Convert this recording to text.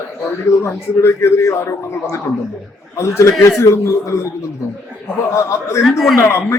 എനിക്ക് തോന്നുന്നു അൻസിബയ്ക്കെതിരെ ആരോപണങ്ങൾ വന്നിട്ടുണ്ടല്ലോ, അതിൽ ചില കേസുകളും നിലനിൽക്കുന്നുണ്ട് തോന്നുന്നു. അപ്പൊ അത് എന്തുകൊണ്ടാണ് അമ്മ?